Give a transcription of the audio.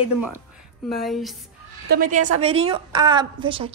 Mano. Mas também tem esse saveirinho. Ah, vou fechar aqui.